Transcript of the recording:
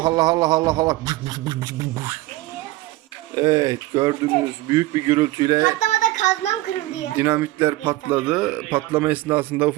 Allah Allah Allah Allah. Evet, gördüğünüz büyük bir gürültüyle Patlamada kazmam kırıldı ya. Dinamitler patladı. Patlama esnasında ufak